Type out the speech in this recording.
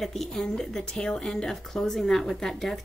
At the end, the tail end of closing that with that death.